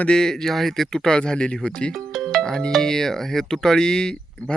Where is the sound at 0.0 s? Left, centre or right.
Centre.